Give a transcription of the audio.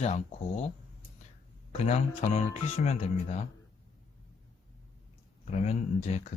않고 그냥 전원을 켜시면 됩니다. 그러면 이제 그